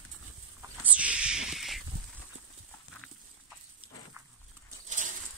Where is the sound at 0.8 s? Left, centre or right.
Centre.